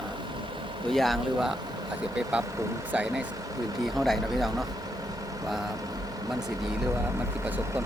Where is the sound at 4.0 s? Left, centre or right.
Centre.